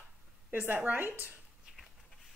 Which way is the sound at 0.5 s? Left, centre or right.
Right.